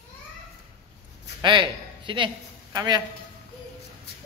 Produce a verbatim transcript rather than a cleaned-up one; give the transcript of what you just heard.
Hei, sini, come here.